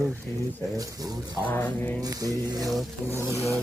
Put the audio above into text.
시세수 상행지여 수여.